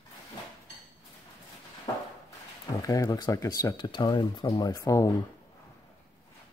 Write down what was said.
Okay, looks like it's set to time from my phone.